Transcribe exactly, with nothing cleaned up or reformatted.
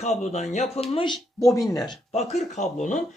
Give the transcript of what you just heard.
Kablodan yapılmış bobinler. Bakır kablonun.